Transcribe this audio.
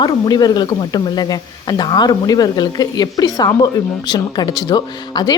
6 முனிவர்களுக்கு மட்டும் இல்லைங்க, அந்த 6 முனிவர்களுக்கு எப்படி சாப விமோசனம் கிடைச்சதோ அதே